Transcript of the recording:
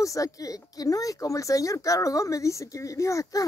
Que no es como el señor Carlos Gómez dice que vivió acá.